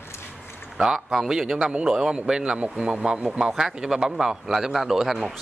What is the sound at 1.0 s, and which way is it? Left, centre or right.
Speech, centre.